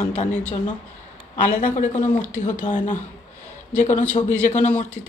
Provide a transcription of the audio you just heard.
সন্তানের জন্য আলাদা করে কোনো মূর্তি হতে হয় না, যে কোনো ছবি, যে কোনো মূর্তি।